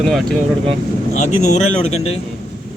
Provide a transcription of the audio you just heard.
ബാക്കി 100 കൊടുക്കണം. ബാക്കി 100അല്ലേ കൊടുക്കണ്ടേ?